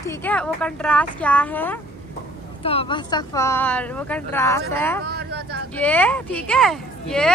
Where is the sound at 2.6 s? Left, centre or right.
Centre.